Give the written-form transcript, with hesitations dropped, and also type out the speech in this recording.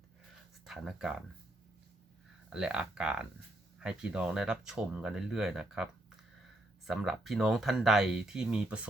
สถานการณ์ และอาการให้พี่น้องได้รับชมกันเรื่อยๆนะครับ สำหรับพี่น้องท่านใดที่มีประส